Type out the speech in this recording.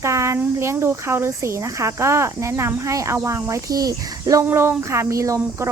การเลี้ยงดูเคราฤาษีนะคะ ก็แนะนำให้เอาวางไว้ที่โล่งๆค่ะ มีลมก